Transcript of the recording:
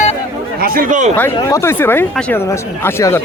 ভাই কত হয়েছে ভাই? 80,000। 80,000।